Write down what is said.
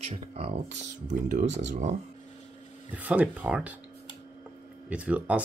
Check out Windows as well. The funny part, it will ask